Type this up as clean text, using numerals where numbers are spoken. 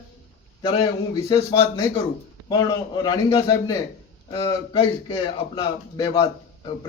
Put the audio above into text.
ત્યારે હું વિશેષ વાત નહીં કરું, પણ રાણીંગા સાહેબને કહીશ કે આપના બે વાત.